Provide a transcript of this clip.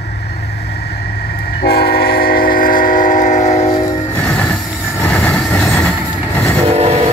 (no speech)